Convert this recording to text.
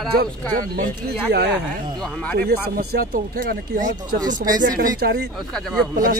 जब मंत्री जी आए हैं तो ये समस्या तो उठेगा ना कि यहाँ चतुर्थ वर्गीय कर्मचारी ये।